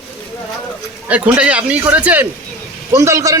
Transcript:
এই খুনটা কি আপনিই করেছেন? কোন দল করেন?